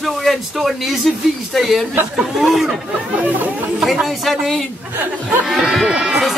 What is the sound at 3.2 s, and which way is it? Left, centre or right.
Speech, right.